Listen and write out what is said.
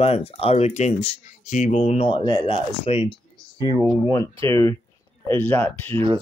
Arrogance, he will not let that slide. He will want to exact his.